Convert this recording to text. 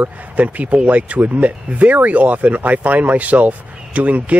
than people like to admit. Very often I find myself doing gigs.